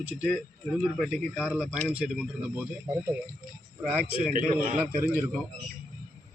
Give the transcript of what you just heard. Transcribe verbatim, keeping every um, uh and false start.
முடிச்சுட்டு உளுந்தூர்பேட்டைக்கு காரில் பயணம் செய்து கொண்டிருந்த போது ஒரு ஆக்சிடென்ட்டு உங்களுக்குலாம் தெரிஞ்சிருக்கும்.